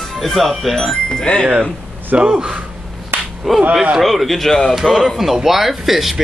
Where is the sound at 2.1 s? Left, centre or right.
Right.